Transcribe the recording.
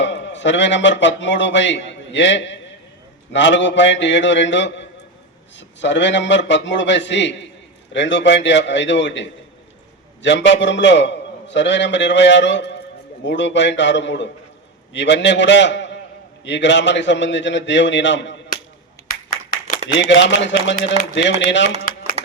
Survey number 13/A 4.72, survey number 13/C 2.51, జంపాపురంలో survey number 26 3.63. ఇవన్నీ కూడా ఈ గ్రామానికి సంబంధించిన దేవుని ఇనాం. ఈ గ్రామానికి సంబంధించిన దేవుని ఇనాం.